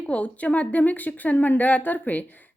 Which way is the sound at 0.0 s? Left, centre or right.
Left.